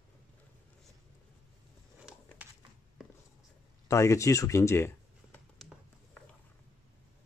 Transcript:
打一个基础平结。